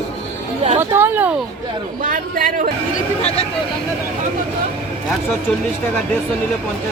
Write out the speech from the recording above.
কত হলো? 12 13। জিলিপি ভাজা 140 টাকা, 150 নিলে 50।